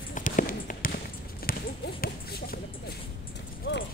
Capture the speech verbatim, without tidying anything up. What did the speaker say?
Oh, oh, oh. Puta, wala patay. Oh.